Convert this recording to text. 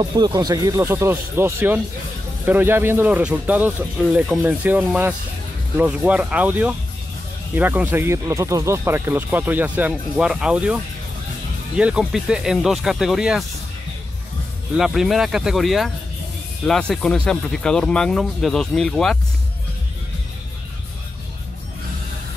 No pudo conseguir los otros dos Sion, pero ya viendo los resultados le convencieron más los War Audio y va a conseguir los otros dos para que los cuatro ya sean War Audio. Y él compite en dos categorías. La primera categoría la hace con ese amplificador Magnum de 2000 watts.